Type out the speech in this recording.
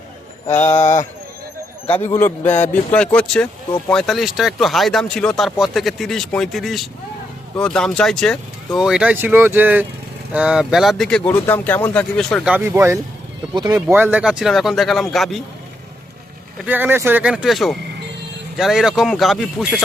গাবিগুলো বিক্রয় করছে। তো 45টা একটু হাই দাম ছিল, তারপর থেকে 30 35 তো দাম চাইছে। তো এটাই ছিল যে বেলার দিকে গরুর দাম কেমন থাকে, বিশেষ করে গাবি বয়েল। তো প্রথমে বয়েল দেখাচ্ছিলাম, এখন দেখালাম গাবি। একটু এখানে এসো, এখানে একটু এসো। যারা এরকম গাবি পুষতে।